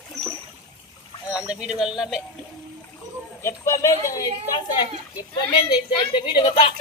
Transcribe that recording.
அந்த வீடுங்க எல்லாமே எப்பவுமே இந்த இதுதான் சார். எப்பவுமே இந்த வீடுங்க தான்.